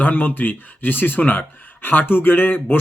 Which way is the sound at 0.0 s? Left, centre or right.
Left.